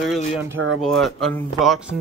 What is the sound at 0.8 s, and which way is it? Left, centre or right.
Speech, centre.